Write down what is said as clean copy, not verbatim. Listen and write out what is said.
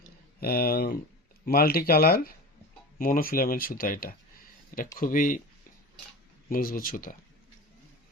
Multi colour monofilament সুতা, এটা এটা খুবই মজবুত সুতা।